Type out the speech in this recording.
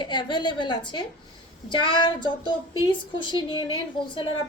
Available আছে, যার যত পিস খুশি নিয়ে নেন। হোলসেলার।